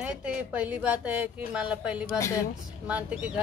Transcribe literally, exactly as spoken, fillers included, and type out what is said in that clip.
नहीं तो पहली बात है कि मान ला पहली बात है मानते कि घर।